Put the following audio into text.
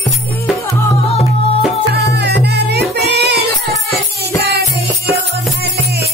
(no speech)